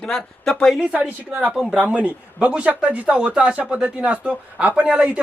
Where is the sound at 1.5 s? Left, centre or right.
Centre.